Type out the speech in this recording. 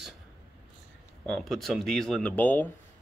Put some diesel in the bowl.